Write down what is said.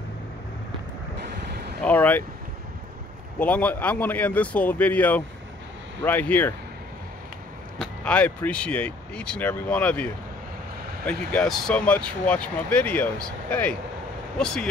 All right. Well, I'm going to end this little video right here. I appreciate each and every one of you. Thank you guys so much for watching my videos. Hey, we'll see you.